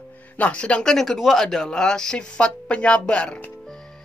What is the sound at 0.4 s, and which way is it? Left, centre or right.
Speech, left.